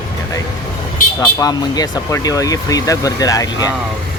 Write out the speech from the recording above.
Right. So ಅಪ್ಪ ಅಮ್ಮಂಗೆ supportive ಆಗಿ ಫ್ರೀ ಇದ್ದಾಗ ಬರ್ತೀರಾ ಇಲ್ಲಿಗೆ? ಹಾಂ, ಹೌದು.